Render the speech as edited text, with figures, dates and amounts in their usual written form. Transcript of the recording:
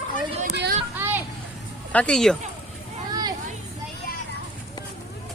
થાકી ગયો.